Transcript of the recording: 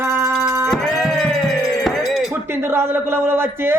పుట్టింది రాజుల కులంలో వచ్చే.